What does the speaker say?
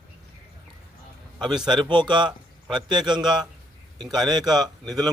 అవి సరిపోక ప్రత్యేకంగా ఇంకా అనేక నిధులను.